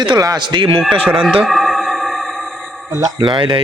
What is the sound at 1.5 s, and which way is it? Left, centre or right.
Music, centre.